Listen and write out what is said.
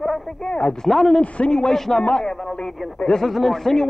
It's not an insinuation on my... This is an insinuation.